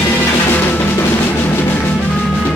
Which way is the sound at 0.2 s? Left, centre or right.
Left.